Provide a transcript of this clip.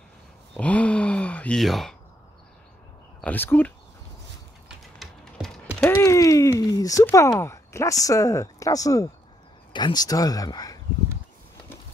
Oh, ja. Alles gut. Hey, super. Klasse, klasse. Ganz toll.